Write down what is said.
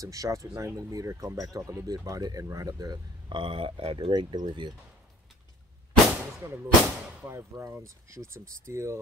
Some shots with 9mm, come back, talk a little bit about it, and round up the review. I'm just gonna load 5 rounds, shoot some steel.